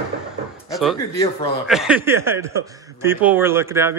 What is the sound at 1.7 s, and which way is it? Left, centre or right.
Speech, centre.